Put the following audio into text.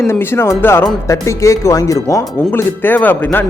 இந்த மிஷினை வந்து அரௌண்ட் 30Kக்கு வாங்கியிருக்கோம். உங்களுக்கு தேவை அப்படின்னா.